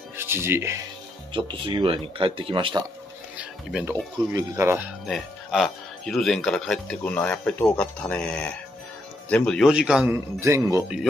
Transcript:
7時ちょっと過ぎぐらいに帰ってきました。イベント、奥引からね、蒜山から帰ってくるのはやっぱり遠かったね。全部で4時間前後、